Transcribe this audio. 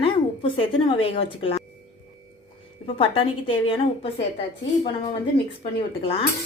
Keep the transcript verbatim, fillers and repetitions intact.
உப்பு சேர்த்து நம்ம வேக வச்சுக்கலாம். இப்போ பட்டாணிக்கு தேவையான உப்பை சேர்த்தாச்சு. இப்போ நம்ம வந்து மிக்ஸ் பண்ணி விட்டுக்கலாம்.